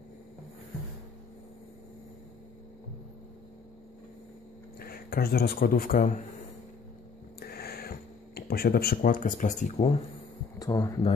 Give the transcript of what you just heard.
Każda rozkładówka posiada przekładkę z plastiku. To daje